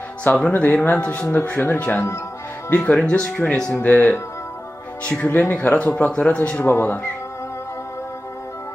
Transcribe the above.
Sabrını değirmen taşında kuşanırken bir karınca sükunetinde şükürlerini kara topraklara taşır babalar.